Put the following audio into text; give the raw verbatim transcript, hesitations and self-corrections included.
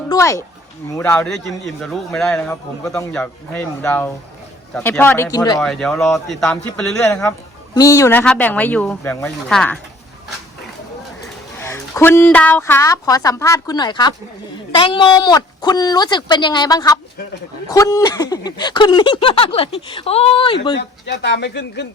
ด้วย หมูดาวได้กินอิ่มแต่ลูกไม่ได้นะครับ ผมก็ต้องอยากให้หมูดาวจัด ให้พ่อได้กินด้วย เตรียมไปให้พ่อดอยเดี๋ยวรอติดตามคลิปไปเรื่อยๆนะครับ มีอยู่นะคะ แบ่งไว้อยู่ แบ่งไว้อยู่ ค่ะ คุณดาวครับ ขอสัมภาษณ์คุณหน่อยครับ แตงโมหมด คุณรู้สึกเป็นยังไงบ้างครับ คุณ คุณนิ่งมากเลย โอ้ยบึง จะตามไม่ขึ้นขึ้น